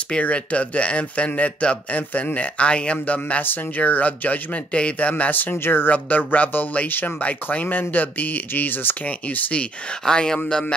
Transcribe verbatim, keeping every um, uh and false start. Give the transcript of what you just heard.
Spirit of the infinite of infinite. I am the messenger of judgment day, the messenger of the revelation by claiming to be Jesus. Can't you see? I am the